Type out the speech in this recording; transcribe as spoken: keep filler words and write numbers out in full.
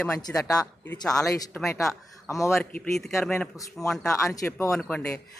మంచిదట, ఇది చాలా ఇష్టమట, అమ్మవారికి ప్రీతికరమైన పుష్పం అంట అని చెప్పామనుకోండి.